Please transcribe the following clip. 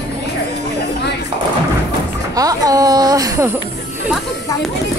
Uh-oh.